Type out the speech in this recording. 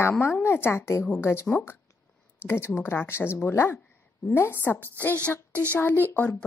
क्या मांगना चाहते हो गजमुख? गजमुख राक्षस बोला, मैं सबसे शक्तिशाली और